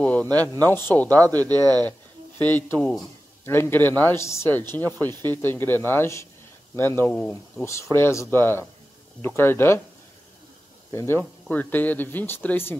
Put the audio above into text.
né, não soldado, ele é feito a engrenagem certinha, foi feita a engrenagem, né, os fresos do cardan, entendeu? Cortei ele 23 cm.